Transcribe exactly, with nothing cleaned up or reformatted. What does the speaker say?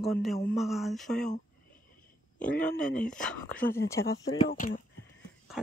건데 엄마가 안 써요. 일 년 내내 있어. 그래서 제가 쓰려고요.